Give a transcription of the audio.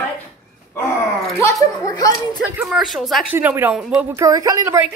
We're cutting to commercials. Actually, no, we don't. We're cutting the break.